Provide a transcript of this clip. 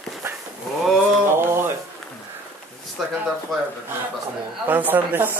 おお。スタカンダート晩餐です。